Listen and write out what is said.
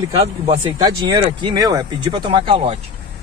Complicado, porque aceitar dinheiro aqui, meu, é pedir pra tomar calote.